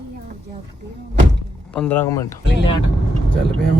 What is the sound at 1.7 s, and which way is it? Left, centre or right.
Speech, centre.